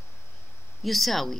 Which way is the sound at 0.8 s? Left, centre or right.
Centre.